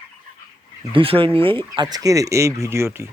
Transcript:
বিষয় নিয়েই আজকের এই ভিডিওটি।